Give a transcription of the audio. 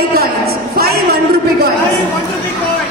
Coins, 5 1 rupee coins.